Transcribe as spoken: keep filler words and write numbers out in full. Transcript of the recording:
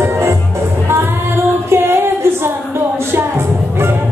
I don't care if the sun don't shine.